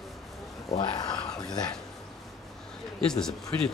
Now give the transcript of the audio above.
Wow, look at that. Isn't this a pretty